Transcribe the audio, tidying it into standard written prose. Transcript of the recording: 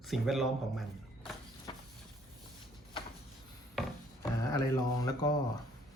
สิ่งแวดล้อมของมัน หาอะไรรองแล้วก็